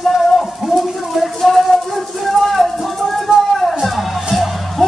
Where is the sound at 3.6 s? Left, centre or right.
Centre.